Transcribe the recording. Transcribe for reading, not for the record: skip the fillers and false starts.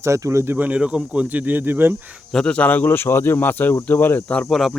মাচায় তুলে দিবেন, এরকম কঞ্চি দিয়ে দিবেন যাতে চারাগুলো সহজে মাচায় উঠতে পারে। তারপর আপনি